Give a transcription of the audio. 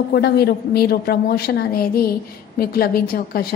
కూడా మీరు ప్రమోషన్ అనేది మీకు లభించే అవకాశాలు.